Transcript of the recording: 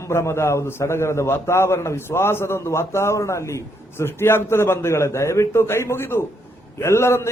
ಸಂಭ್ರಮದ ಒಂದು ಸಡಗರದ ವಾತಾವರಣ, ವಿಶ್ವಾಸದ ಒಂದು ವಾತಾವರಣ ಅಲ್ಲಿ ಸೃಷ್ಟಿಯಾಗ್ತದೆ. ಬಂಧುಗಳೇ, ದಯವಿಟ್ಟು ಕೈ ಮುಗಿದು ಎಲ್ಲರೊಂದಿಗೆ.